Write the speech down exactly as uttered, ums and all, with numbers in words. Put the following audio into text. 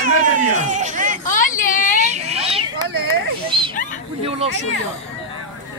المدنية. Olé. Olé. ولي والله شوية.